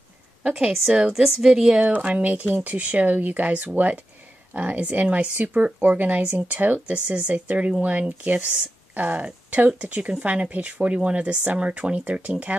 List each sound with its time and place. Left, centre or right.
0.4 s a woman's voice: centre